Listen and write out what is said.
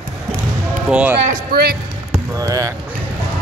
Boy. Trash brick. Brick.